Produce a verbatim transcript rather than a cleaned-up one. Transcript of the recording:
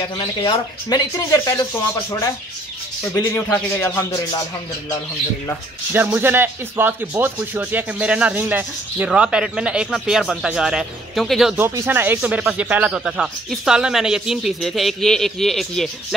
था। मैंने कहा यार मैंने इतनी देर पहले उसको वहाँ पर छोड़ा है, कोई बिल्ली नहीं उठा के गई। अल्हम्दुलिल्लाह अल्हम्दुलिल्लाह अल्हम्दुलिल्लाह। यार मुझे ना इस बात की बहुत खुशी होती है कि मेरे ना रिंग ने ये रॉ पैरेट में ना एक ना पेयर बनता जा रहा है, क्योंकि जो दो पीस है ना, एक तो मेरे पास ये पहला तोता था, इस साल ना मैंने ये तीन पीस लिए थे, एक ये एक ये एक ये।